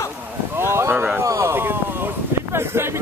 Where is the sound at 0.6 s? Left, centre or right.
Right.